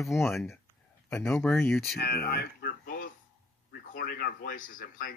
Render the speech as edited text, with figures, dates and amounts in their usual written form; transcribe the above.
One, a nowhere YouTuber. And we're both recording our voices and playing.